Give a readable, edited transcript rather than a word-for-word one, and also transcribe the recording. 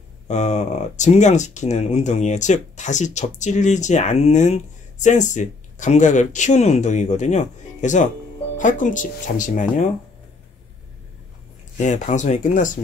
증강시키는 운동이에요. 즉 다시 접질리지 않는 센스, 감각을 키우는 운동이거든요. 그래서 팔꿈치, 잠시만요. 예, 방송이 끝났습니다.